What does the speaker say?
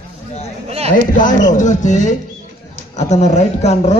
Right corner అతను right corner.